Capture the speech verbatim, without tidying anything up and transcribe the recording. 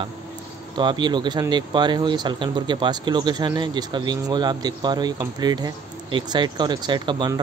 तो आप ये लोकेशन देख पा रहे हो, ये सलकनपुर के पास की लोकेशन है, जिसका विंग वॉल आप देख पा रहे हो ये कंप्लीट है, एक साइड का और एक साइड का बन रहा।